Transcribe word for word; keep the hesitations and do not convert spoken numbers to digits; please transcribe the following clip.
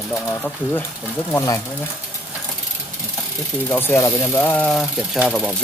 Động các thứ còn rất ngon lành nhé. Trước khi giao xe là bên em đã kiểm tra và bảo dưỡng.